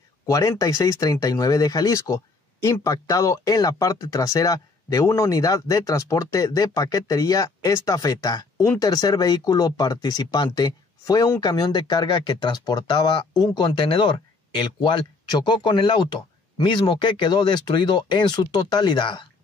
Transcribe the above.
4639 de Jalisco, impactado en la parte trasera de una unidad de transporte de paquetería Estafeta. Un tercer vehículo participante fue un camión de carga que transportaba un contenedor, el cual chocó con el auto, mismo que quedó destruido en su totalidad.